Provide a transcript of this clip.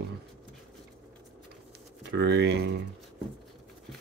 3.